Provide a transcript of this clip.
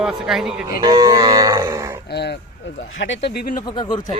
আছে, কাহিনী কি? এটা গরু, হাটে তো বিভিন্ন প্রকার গরু থাকে।